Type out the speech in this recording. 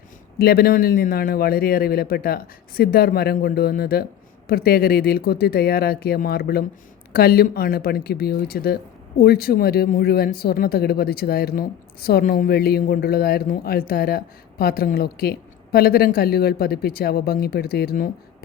ലെബനോനിൽ നിന്നാണ് വളരെയേറെ വിലപ്പെട്ട സിദ്ദാർ മരം കൊണ്ടുവന്നത്. പ്രത്യേക രീതിയിൽ കൊത്തി തയ്യാറാക്കിയ മാർബിളും കല്ലും ആണ് പണിക്കുപയോഗിച്ചത്. ഉൾച്ചുമര് മുഴുവൻ സ്വർണ്ണത്തകിട് പതിച്ചതായിരുന്നു. സ്വർണവും വെള്ളിയും കൊണ്ടുള്ളതായിരുന്നു അൾത്താര പാത്രങ്ങളൊക്കെ. പലതരം കല്ലുകൾ പതിപ്പിച്ച് അവ ഭംഗിപ്പെടുത്തിയിരുന്നു.